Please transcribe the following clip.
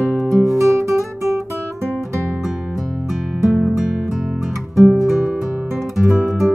(no speech)